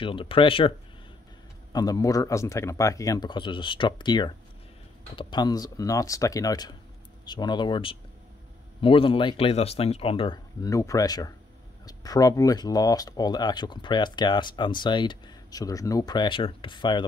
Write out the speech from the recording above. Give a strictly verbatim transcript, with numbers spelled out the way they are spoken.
Under pressure, and the motor isn't taking it back again because there's a stripped gear, but the pin's not sticking out. So in other words, more than likely this thing's under no pressure. It's probably lost all the actual compressed gas inside, so there's no pressure to fire the